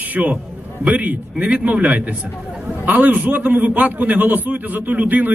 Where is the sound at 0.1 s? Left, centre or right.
Right.